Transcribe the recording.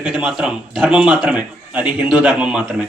మాత్రం ధర్మం మాత్రమే, అది హిందూ ధర్మం మాత్రమే.